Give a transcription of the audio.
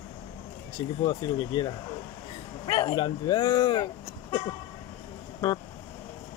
Así que puedo hacer lo que quiera. Durante.